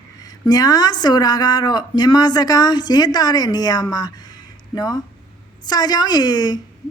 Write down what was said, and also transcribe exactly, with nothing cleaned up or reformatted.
များဆိုတာကတော့မြန်မာစကားရေးသားတဲ့နေရာမှာနော်စာကြောင်းရေ။